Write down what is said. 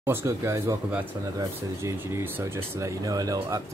What's good, guys? Welcome back to another episode of JG News. So just to let you know, a little update.